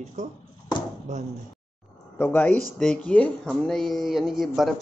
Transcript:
इसको बंद। तो गाइस देखिए हमने ये यानी कि बर्फ़।